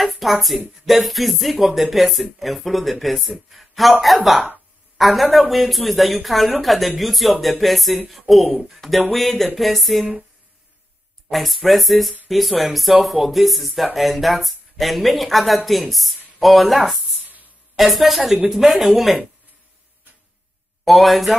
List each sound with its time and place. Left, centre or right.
0.0 s a man's voice: centre
11.2 s speech: centre
20.8 s speech: centre